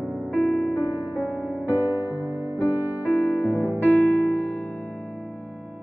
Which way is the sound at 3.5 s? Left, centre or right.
Right.